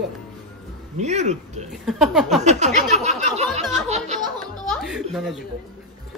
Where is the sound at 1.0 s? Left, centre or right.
Right.